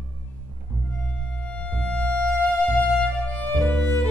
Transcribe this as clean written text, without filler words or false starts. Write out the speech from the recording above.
(no speech)